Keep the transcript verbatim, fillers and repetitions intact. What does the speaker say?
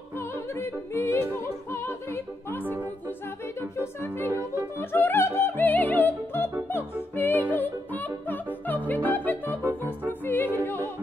Padre mio, padre, ma se que vous avez de più sacré, io vous congiuro, mio papà, mio papà, oh, pietà, pietà per vostro figlio.